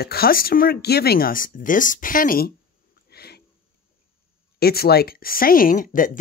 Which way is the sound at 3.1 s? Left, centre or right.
Left.